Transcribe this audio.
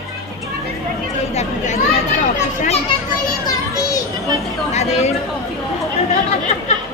এই দেখো, যাদের আজকে অকেশন তাদের।